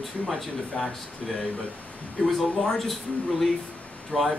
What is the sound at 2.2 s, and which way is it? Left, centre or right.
Speech, centre.